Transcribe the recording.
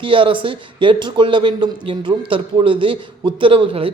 அரசு ஏற்றுக்கொள்ள வேண்டும் என்றும் தற்பொழுது உத்தரவுகளை.